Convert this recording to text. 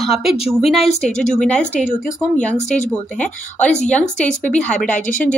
यहाँ पे juvenile stage, जो जुवेनाइल स्टेज होती है उसको हम यंग स्टेज बोलते हैं, और इस यंग स्टेज पे भी हाइब्रिडाइजेशन।